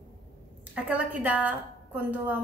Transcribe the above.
Aquela que dá quando a